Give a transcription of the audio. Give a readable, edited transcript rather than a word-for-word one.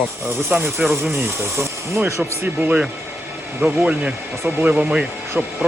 Ви самі все розумієте. Ну і щоб всі були довольні, особливо ми, щоб.